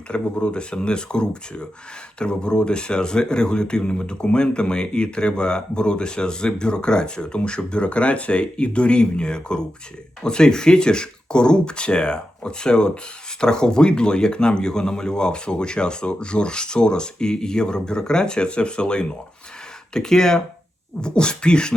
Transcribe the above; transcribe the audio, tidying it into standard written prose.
Треба боротися не з корупцією, треба боротися з регулятивними документами і треба боротися з бюрократією, тому що бюрократія і дорівнює корупції. Оцей фетиш корупція, оце от страховидло, як нам його намалював свого часу Джордж Сорос і євробюрократія, це все лайно. Таке в успішне.